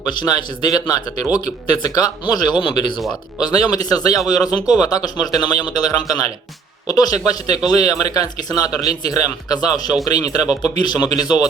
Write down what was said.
Починаючи з 19 років, ТЦК може його мобілізувати. Ознайомитися з заявою Разумкова також можете на моєму телеграм-каналі. Отож, як бачите, коли американський сенатор Ліндсі Грем казав, що Україні треба побільше мобілізовувати